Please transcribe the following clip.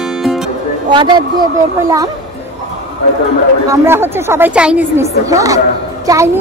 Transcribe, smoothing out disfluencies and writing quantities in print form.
Order দিয়ে বের হইলাম। আমরা হচ্ছে সবাই চাইনিজ নিচ্ছি, হ্যাঁ চাইনিজ।